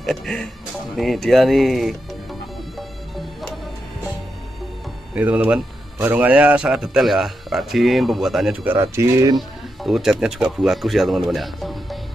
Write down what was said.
Ini dia nih. Ini teman-teman, barongannya sangat detail ya, rajin, pembuatannya juga rajin. Tuh catnya juga bagus ya teman-teman ya.